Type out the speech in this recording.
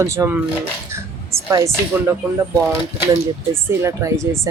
కొంచెం స్పైసీగా ఉండకుండా బాగుంటుందని చెప్పేసి ఇలా ట్రై చేశాను.